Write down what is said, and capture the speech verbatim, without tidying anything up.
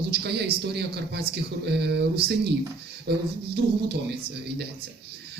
Лучкая "Історія карпатських е, русинів". Е, В другому томі це йдеться.